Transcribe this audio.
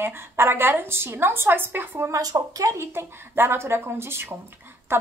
Para garantir não só esse perfume, mas qualquer item da Natura com desconto, tá?